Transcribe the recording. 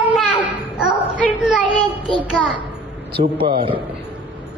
Super.